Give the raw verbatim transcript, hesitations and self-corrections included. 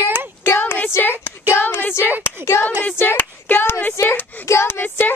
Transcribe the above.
Go, mister! Go, mister! Go, mister! Go, mister! Go, mister!